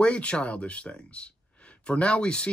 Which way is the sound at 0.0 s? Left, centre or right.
Left.